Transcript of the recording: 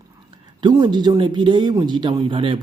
ဒုဝန်ကြီးချုပ်နဲ့ပြည်ထဲရေးဝန်ကြီးတာဝန်ယူထားတဲ့